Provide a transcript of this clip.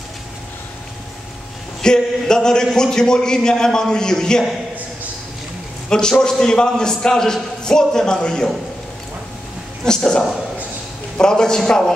Є, да нарекуть йому ім'я Еммануїл. Є. Ну чого ж ти, Іван, не скажеш, вот Еммануїл? Не сказав. Правда, цікаво.